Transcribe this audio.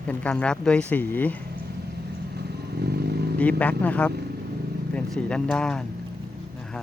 เป็นการ wrap ด้วยสี Deep Black นะครับ เป็นสีด้านๆนะฮะ